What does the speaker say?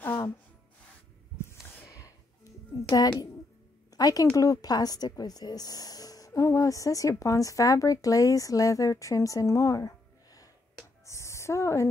That I can glue plastic with this. Oh, well, it says here bonds fabric, glaze, leather, trims, and more. So, and